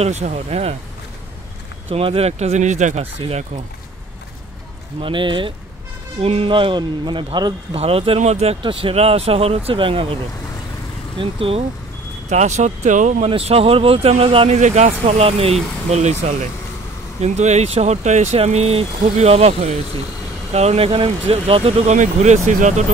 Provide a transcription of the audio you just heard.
শহর। হ্যাঁ, তোমাদের একটা জিনিস দেখাচ্ছি, দেখো, মানে উন্নয়ন, মানে ভারতের মধ্যে একটা সেরা শহর হচ্ছে বেঙ্গালুরু। কিন্তু তা সত্ত্বেও মানে শহর বলতে আমরা জানি যে গাছপালা নেই বললেই চলে, কিন্তু এই শহরটা এসে আমি খুবই অবাক হয়েছি। কারণ এখানে যতটুকু আমি ঘুরেছি, যতটুকু।